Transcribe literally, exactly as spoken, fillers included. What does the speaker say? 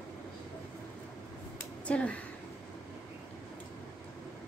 चलो।